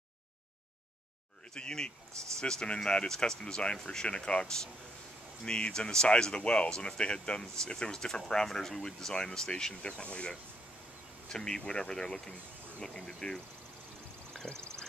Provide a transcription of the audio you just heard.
It's a unique system in that it's custom designed for Shinnecock's needs and the size of the wells. And if they had done, if there was different parameters, we would design the station differently to meet whatever they're looking to do. Okay.